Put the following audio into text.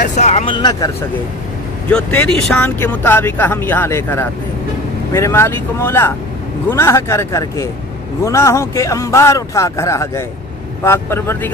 ऐसा अमल न कर सके जो तेरी शान के मुताबिक हम यहाँ लेकर आते हैं। मेरे मालिक मौला, गुनाह कर करके गुनाहों के अंबार उठा कर आ गए। पाक परवरदिगार।